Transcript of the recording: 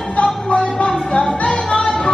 總會碰上悲哀。